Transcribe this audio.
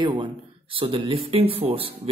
A1. So the lifting force